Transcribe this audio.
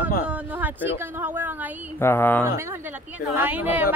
Nos achican, nos ahuevan ahí. Ajá. Al menos el de la tienda.